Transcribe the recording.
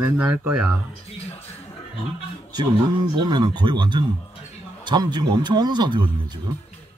맨날 할 거야. 응? 지금 눈 보면은 거의 완전 잠 지금 엄청 오는 상태거든요, 지금.